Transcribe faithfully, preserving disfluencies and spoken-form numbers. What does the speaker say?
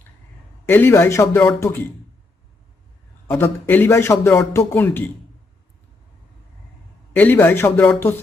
এলিবাই শব্দের অর্থ কী? অর্থাৎ এলিবাই শব্দের অর্থ কোনটি? এলিবাই শব্দের অর্থ।